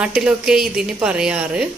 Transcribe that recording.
നാട്ടിലൊക്കെ ഇതിന് പറയാറ്.